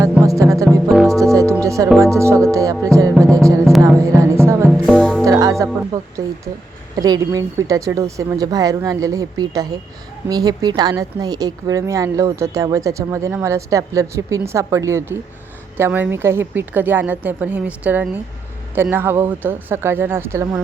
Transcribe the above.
मस्त ना? तर मी पण मस्तच आहे. तुमच्या सर्वांचं स्वागत आहे आपल्या चॅनलमध्ये. चॅनलचं नाव आहे राणी सावंत. तर आज आपण बघतो इथं रेडीमेड पिठाचे डोसे, म्हणजे बाहेरून आणलेलं हे पीठ आहे. मी हे पीठ आणत नाही, एक वेळ मी आणलं होतं, त्यामुळे त्याच्यामध्ये ना मला स्टॅपलरची पिन सापडली होती, त्यामुळे मी काही हे पीठ कधी आणत नाही. पण हे मिस्टरांनी त्यांना हवं होतं सकाळच्या नाश्त्याला म्हणून.